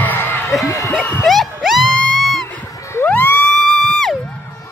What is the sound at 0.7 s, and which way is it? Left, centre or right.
Speech, left.